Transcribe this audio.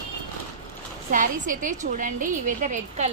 శారీస్ అయితే చూడండి, ఇవైతే రెడ్ కలర్.